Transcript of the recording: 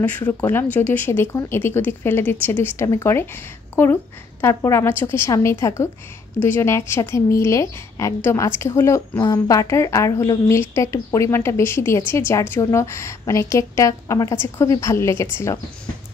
শুরু করলাম। যদিও সে দেখুন এদিক ওদিক ফেলে দিচ্ছে, দুষ্টামি করে, করুক, তারপর আমার চোখের সামনেই থাকুক। দুজনে একসাথে মিলে একদম আজকে হলো বাটার আর হলো মিল্কটা একটু পরিমাণটা বেশি দিয়েছে, যার জন্য মানে কেকটা আমার কাছে খুবই ভালো লেগেছিল।